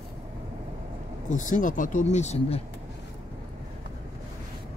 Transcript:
Kò sí nǹkan kan tó miss níbẹ̀.